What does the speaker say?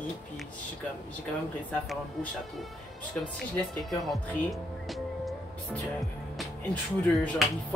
Puis je suis comme, j'ai quand même réussi à faire un beau château. Je suis comme, si je laisse quelqu'un rentrer, c'est un intruder, genre, il.